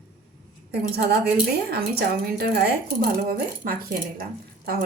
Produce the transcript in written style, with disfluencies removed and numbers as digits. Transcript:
দেখুন, সাদা তেল দিয়ে আমি চাউমিনটার গায়ে খুব ভালোভাবে মাখিয়ে নিলাম। তাহলে।